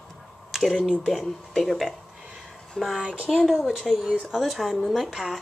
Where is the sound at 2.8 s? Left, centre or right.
Centre.